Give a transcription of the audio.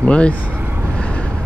Mas.